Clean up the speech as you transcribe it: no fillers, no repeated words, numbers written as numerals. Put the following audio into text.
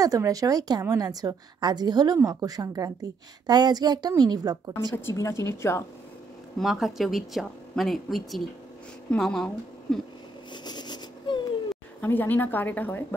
তোমরা সবাই কেমন আছো? আজকে হলো মকর সংক্রান্তি, তাই আজকে একটা মিনি ব্লগ করছি। আমি খাচ্ছি বিনা চিনির চা, মা খাচ্ছে উইথ চা, মানে উইথ চিনি। মামাও। আমি জানি না কার এটা হয়।